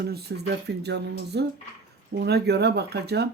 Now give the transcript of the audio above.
Siz de fincanınızı ona göre bakacağım.